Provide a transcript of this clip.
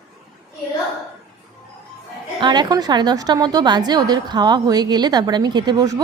আর এখন 10:30 মতো বাজে, ওদের খাওয়া হয়ে গেলে তারপরে আমি খেতে বসবো।